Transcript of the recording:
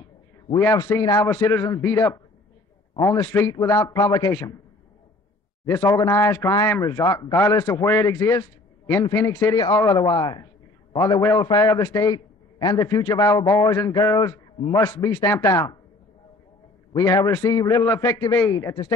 We have seen our citizens beat up on the street without provocation. This organized crime, regardless of where it exists, in Phenix City or otherwise, for the welfare of the state and the future of our boys and girls, must be stamped out. We have received little effective aid at the state.